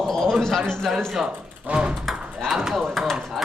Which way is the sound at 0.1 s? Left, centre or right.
Centre.